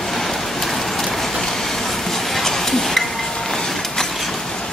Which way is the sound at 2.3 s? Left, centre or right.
Centre.